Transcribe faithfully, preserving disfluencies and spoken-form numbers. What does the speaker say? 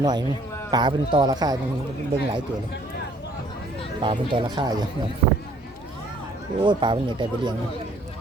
หน่อยมั้ยป๋าเป็นต่อราคาเบิ่งหลายตัวเลย ป๋าเป็นต่อราคาอยู่ครับ โอ้ยป๋าเป็นอยากได้ไปเลี้ยงนะ